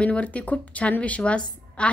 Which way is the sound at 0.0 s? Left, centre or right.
Left.